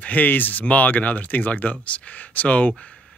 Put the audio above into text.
Haze, smog, and other things like those. So.